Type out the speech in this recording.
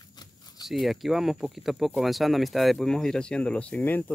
Sí, aquí vamos poquito a poco avanzando, amistades. Podemos ir haciendo los segmentos.